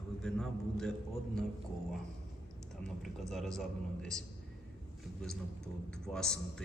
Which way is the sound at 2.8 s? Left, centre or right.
Centre.